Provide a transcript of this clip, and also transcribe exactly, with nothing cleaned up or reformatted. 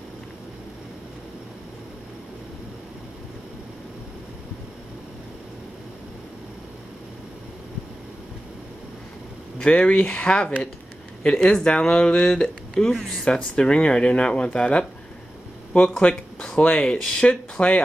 There we have it. It is downloaded. Oops, that's the ringer. I do not want that up. We'll click play. It should play.